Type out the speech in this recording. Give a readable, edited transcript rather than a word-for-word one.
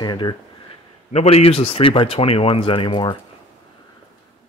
Hander. Nobody uses 3x21s anymore.